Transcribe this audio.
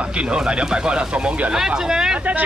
紧好来200块啦，双蒙起来200。